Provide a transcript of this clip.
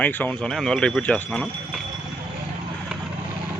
Mic sounds ఉన్నాయి, అందువల్ల repeat చేస్తున్నాను.